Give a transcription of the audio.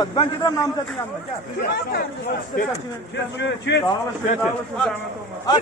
Mən gedirəm namizədin yanına. Gəl. Keç. Dağılışın, dağılışın, zəhmət olmasa.